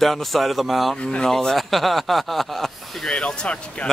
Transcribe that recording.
Down the side of the mountain and all that. Be great. I'll talk to you guys.